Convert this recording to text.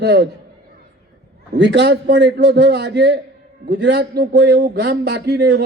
થયો છે. વિકાસ પણ એટલો થયો, આજે ગુજરાતનું કોઈ એવું ગામ બાકી નહીં હોય.